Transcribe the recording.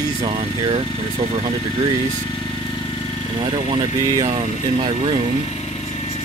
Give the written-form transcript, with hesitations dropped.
On here when it's over 100 degrees, and I don't want to be in my room.